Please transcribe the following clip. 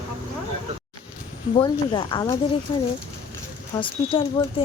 বন্ধুরা, আমাদের এখানে হসপিটাল বলতে।